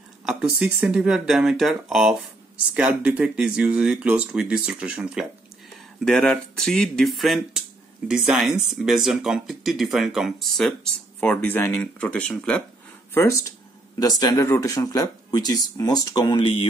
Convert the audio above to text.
Up to 6 cm diameter of scalp defect is usually closed with this rotation flap. There are three different designs based on completely different concepts for designing rotation flap. First, the standard rotation flap, which is most commonly